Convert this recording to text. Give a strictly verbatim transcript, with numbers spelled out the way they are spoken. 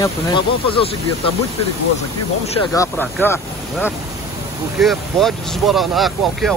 Né? Mas vamos fazer o seguinte, tá muito perigoso aqui, vamos chegar para cá, né? Porque pode desmoronar a qualquer